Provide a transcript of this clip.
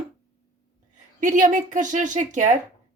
1 yemek kaşığı şeker.